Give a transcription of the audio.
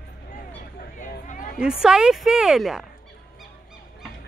Isso aí, filha.